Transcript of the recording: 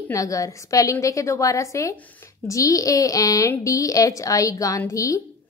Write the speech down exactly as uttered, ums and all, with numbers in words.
Nagar. Spelling देखें दोबारा से, G A N D H I Gandhi.